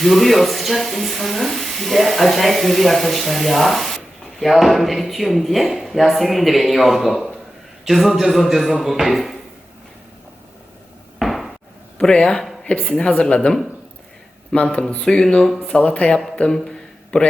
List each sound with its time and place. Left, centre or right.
0.0 s speech: centre
11.2 s knock: centre
11.9 s a man's voice: centre
12.6 s speech: left
14.5 s speech: left
15.0 s a man's voice: centre
15.8 s speech: left
16.5 s a sound: centre